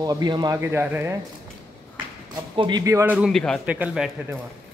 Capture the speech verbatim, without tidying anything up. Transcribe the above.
तो अभी हम आगे जा रहे हैं, आपको B B A वाला रूम दिखाते हैं, कल बैठे थे वहाँ।